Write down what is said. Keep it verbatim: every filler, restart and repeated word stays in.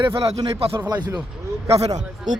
মেরে ফেলার জন্য এই পাথর ফেলাইছিল কাফেরা।